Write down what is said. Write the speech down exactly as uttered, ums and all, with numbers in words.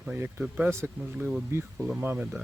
Як той песик, можливо, біг коло мами далі.